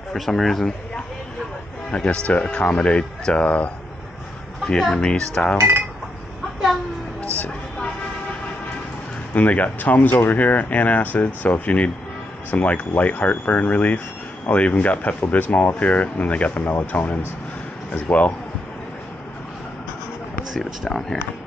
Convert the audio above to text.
For some reason. I guess to accommodate Vietnamese style. Let's see. Then they got Tums over here, antacid, so if you need some like light heartburn relief. Oh, they even got Pepto-Bismol up here, and then they got the melatonins as well. Let's see what's down here.